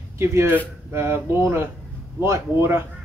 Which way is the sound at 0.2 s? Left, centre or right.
Right.